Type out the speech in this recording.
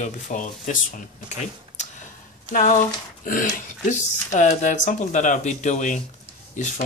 Before this one. Okay, now this the example that I'll be doing is from.